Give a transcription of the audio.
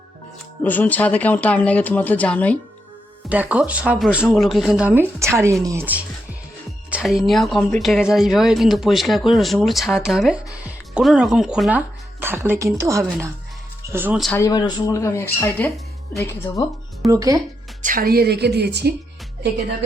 রসুন ছাড়াতে কেমন টাইম লাগে তোমরা তো জানোই। দেখো সব রসুনগুলোকে কিন্তু আমি ছাড়িয়ে নিয়েছি। ছাড়িয়ে নেওয়া কমপ্লিট হয়ে গেছে। আর এইভাবে কিন্তু পরিষ্কার করে রসুনগুলো ছাড়াতে হবে, কোনো রকম খোলা থাকলে কিন্তু হবে না। রসুন ছাড়িয়ে বা রসুনগুলোকে আমি এক সাইডে রেখে দেবো। ওগুলোকে ছাড়িয়ে রেখে দিয়েছি। রেখে দেওয়া।